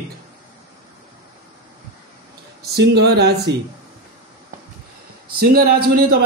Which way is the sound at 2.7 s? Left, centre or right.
Right.